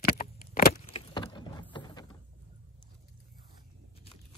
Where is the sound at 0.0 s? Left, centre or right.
Left.